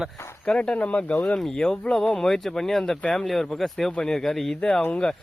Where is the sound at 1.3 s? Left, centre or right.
Centre.